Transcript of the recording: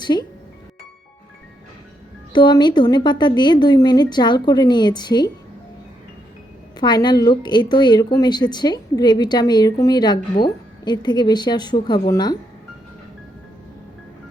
তো আমি ধনেপাতা দিয়ে 2 মিনিট জাল করে নিয়েছি। ফাইনাল লুক এই তো এরকম এসেছে। গ্রেভিটা আমি এরকমই রাখবো, এর থেকে বেশি আর শুকাবো না।